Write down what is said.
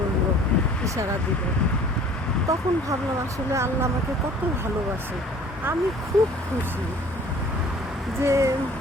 করলো, ইশারা দিল। তখন ভাবলাম আসলে আল্লাহ আমাকে কত ভালোবাসে। আমি খুব খুশি যে।